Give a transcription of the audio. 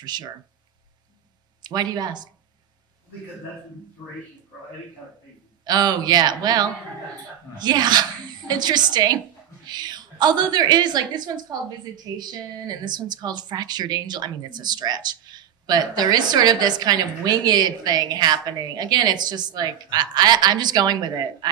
For sure. Why do you ask? Because that's inspiration for any kind of painting. Oh, yeah. Well, yeah. Interesting. Although there is, like, this one's called Visitation and this one's called Fractured Angel. I mean, it's a stretch. But there is sort of this kind of winged thing happening. Again, it's just like, I'm just going with it.